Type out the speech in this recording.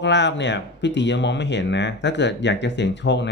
ลาภเนี่ยพี่ตียังมองไม่เห็นนะ ถ้าเกิดอยากจะเสี่ยงโชคนะ